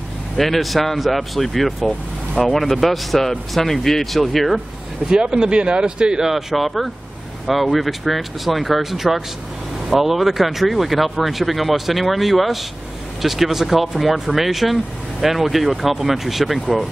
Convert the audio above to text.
And it sounds absolutely beautiful. One of the best sounding V8s you'll hear. If you happen to be an out-of-state shopper, we have experience selling cars and trucks all over the country. We can help arrange shipping almost anywhere in the U.S. Just give us a call for more information and we'll get you a complimentary shipping quote.